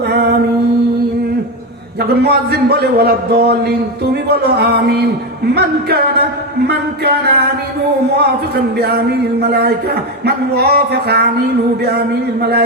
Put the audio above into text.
আমিন। যখন মুয়াজ্জিন বলে ওয়ালাদ-দাল্লিন, তুমি বলো আমিন। মান কানা আমিনু মুওয়াফিকান বিআমিনিল মালায়েকা, মান ওয়াফাকা আমিনু বিআমিনিল মালায়েকা।